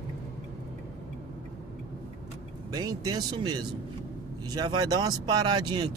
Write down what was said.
Bem intenso mesmo. E já vai dar umas paradinhas aqui.